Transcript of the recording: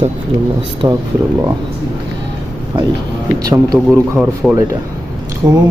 আস্তাগফিরুল্লাহ, আস্তাগফিরুল্লাহ। ভাই, ইচ্ছা মতো গরু খাওয়ার ফল এটা।